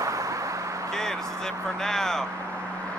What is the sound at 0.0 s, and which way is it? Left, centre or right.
Vehicle, right.